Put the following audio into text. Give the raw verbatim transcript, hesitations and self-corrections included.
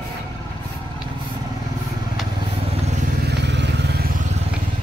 (no speech)